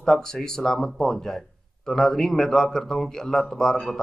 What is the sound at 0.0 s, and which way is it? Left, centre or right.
A man's voice, centre.